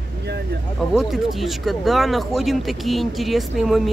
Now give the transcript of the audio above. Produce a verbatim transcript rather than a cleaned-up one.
А вот и птичка. Да, находим такие интересные моменты.